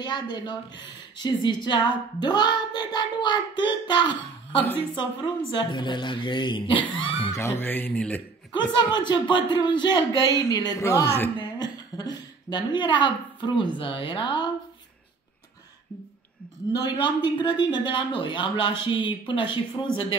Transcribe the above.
De noi. Și zicea: Doamne, dar nu atâta! Am zis o frunză. Ele la găini, mâncau găinile. Cum să mănânce pătrunjel găinile, Frunze. Doamne! Dar nu era frunză, era... Noi luam din grădină de la noi. Am luat și până și frunză de